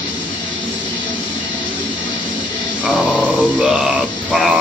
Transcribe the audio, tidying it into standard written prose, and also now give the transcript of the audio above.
All the